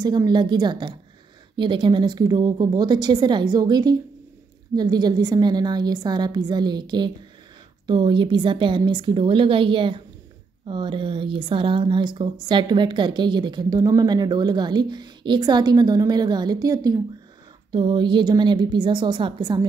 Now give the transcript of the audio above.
से कम लग ही जाता है। ये देखें मैंने उसकी डो को बहुत अच्छे से राइज़ हो गई थी। जल्दी जल्दी से मैंने ना ये सारा पिज़्ज़ा लेके तो ये पिज़्ज़ा पैन में इसकी डो लगाई है और ये सारा ना इसको सेट वेट करके, ये देखें दोनों में मैंने डो लगा ली, एक साथ ही मैं दोनों में लगा लेती होती हूँ। तो ये जो मैंने अभी पिज़्ज़ा सॉस आपके सामने।